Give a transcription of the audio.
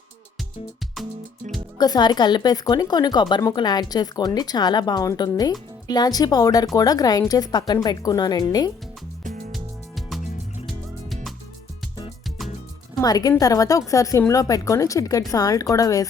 ఒకసారి కలిపేసుకొని కొన్ని కొబ్బరి ముక్కలు యాడ్ చేసుకోండి, చాలా బాగుంటుంది. ఇలాచీ పౌడర్ కూడా గ్రైండ్ చేసి పక్కన పెట్టుకున్నానండి. మరిగిన తర్వాత ఒకసారి సిమ్లో పెట్టుకొని చిటికెట్ సాల్ట్ కూడా వేసుకొని.